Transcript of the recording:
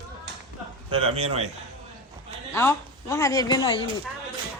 แต่ละเมียหน่อย เอาว่าหัดเห็นเมียหน่อยอยู่นี่